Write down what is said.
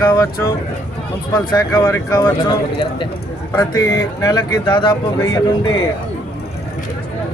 కావచ్చు, మున్సిపల్ శాఖ వారికి కావచ్చు, ప్రతి నెలకి దాదాపు 1000 నుండి